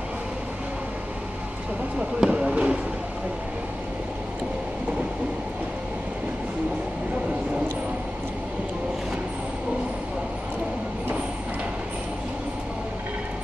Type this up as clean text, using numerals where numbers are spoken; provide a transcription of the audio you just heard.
じゃあ、バツが取れたら大丈夫です。はい。すみません。ありがとうございました。